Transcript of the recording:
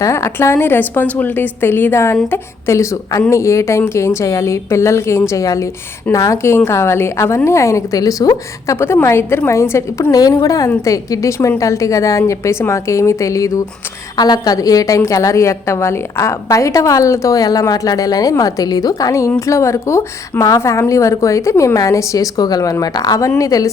అట్లా అని రెస్పాన్సిబిలిటీస్ తెలీదా అంటే తెలుసు. అన్నీ ఏ టైంకి ఏం చేయాలి, పిల్లలకి ఏం చేయాలి, నాకేం కావాలి, అవన్నీ ఆయనకు తెలుసు. కాకపోతే మా ఇద్దరు మైండ్ సెట్, ఇప్పుడు నేను కూడా అంతే, కిడ్డిష్ మెంటాలిటీ కదా అని చెప్పేసి మాకేమీ తెలియదు అలా కాదు. ఏ టైంకి ఎలా రియాక్ట్ అవ్వాలి, బయట వాళ్ళతో ఎలా మాట్లాడాలి అనేది మాకు తెలీదు. కానీ ఇంట్లో వరకు, మా ఫ్యామిలీ వరకు అయితే మేము మేనేజ్ చేసుకోగలం అనమాట. అవన్నీ తెలుసు.